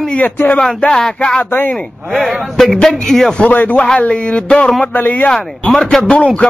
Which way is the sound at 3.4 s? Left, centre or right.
Left.